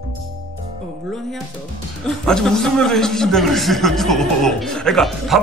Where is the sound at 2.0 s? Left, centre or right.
Centre.